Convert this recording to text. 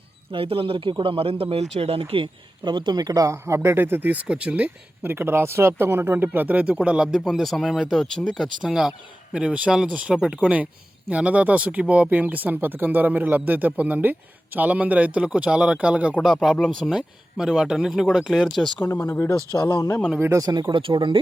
రైతులందరికీ కూడా మరింత మేలు చేయడానికి ప్రభుత్వం ఇక్కడ అప్డేట్ అయితే తీసుకొచ్చింది. మరి ఇక్కడ రాష్ట్ర వ్యాప్తంగా ఉన్నటువంటి ప్రతి రైతు కూడా లబ్ధి పొందే సమయం అయితే వచ్చింది. ఖచ్చితంగా మీరు ఈ విషయాలను దృష్టిలో పెట్టుకొని ఈ అన్నదాత సుఖీభవ పిఎం కిసాన్ పథకం ద్వారా మీరు లబ్ధి అయితే పొందండి. చాలామంది రైతులకు చాలా రకాలుగా కూడా ప్రాబ్లమ్స్ ఉన్నాయి. మరి వాటన్నిటిని కూడా క్లియర్ చేసుకోండి. మన వీడియోస్ చాలా ఉన్నాయి, మన వీడియోస్ అన్ని కూడా చూడండి.